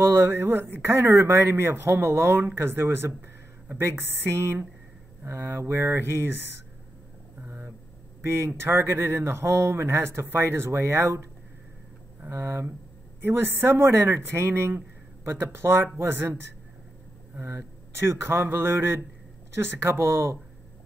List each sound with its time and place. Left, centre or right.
0.0 s speech: right
7.4 s a sound: right
8.2 s speech: right
12.3 s speech: right
17.4 s speech: right